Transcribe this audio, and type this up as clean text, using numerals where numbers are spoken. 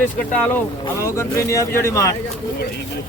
30 કટ્ટા હાલો. હાલો, 29 ની આપજડી માં.